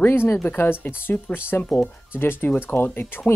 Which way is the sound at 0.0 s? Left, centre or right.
Left.